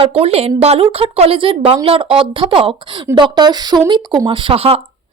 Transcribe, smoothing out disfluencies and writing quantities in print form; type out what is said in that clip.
করলেন বালুরঘাট কলেজের বাংলার অধ্যাপক ডক্টর সমিত কুমার সাহা।